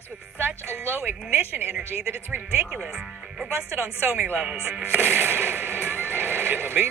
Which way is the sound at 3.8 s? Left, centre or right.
Right.